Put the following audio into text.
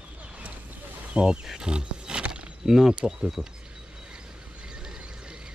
Oh putain, n'importe quoi.